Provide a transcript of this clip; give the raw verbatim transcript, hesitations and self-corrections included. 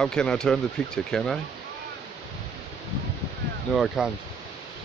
How can I turn the picture? Can I? No, I can't.